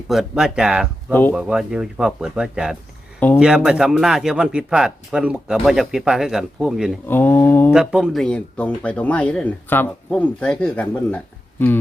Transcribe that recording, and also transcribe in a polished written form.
เปิดวาจาเราบอกว่าอยู่เฉพาะเปิดวาจา โอ้ เที่ยไปสัมมนาเที่ยมันผิดพลาดเพิ่นก็บ่อยากผิดพลาดคือกันภูมิอยู่นี่ โอ้ แต่ภูมินี่ตรงไปตรงมาอยู่เด้อนี่ ครับ ภูมิใส่คือกันเบิ่นน่ะ อื